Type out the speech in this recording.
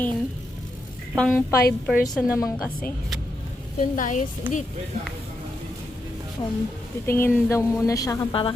Pang 5 person naman kasi. Doon tayo. Titingin daw muna siya para.